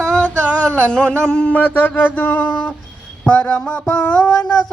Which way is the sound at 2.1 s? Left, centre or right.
Left.